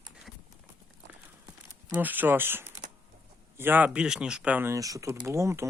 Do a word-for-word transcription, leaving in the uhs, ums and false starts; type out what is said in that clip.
Ну що ж, я більш ніж впевнений, що тут блум, тому.